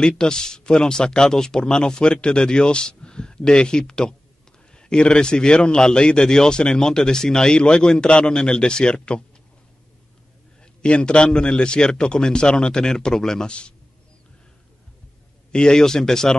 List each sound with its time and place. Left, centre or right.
0.2 s a man's voice: centre
10.6 s a man's voice: left
15.5 s a man's voice: centre